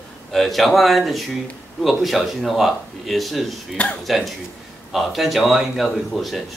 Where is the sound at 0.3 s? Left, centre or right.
Centre.